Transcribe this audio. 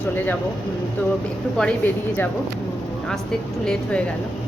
চলে যাব, তো একটু পরেই বেরিয়ে যাব। আসতে একটু লেট হয়ে গেল।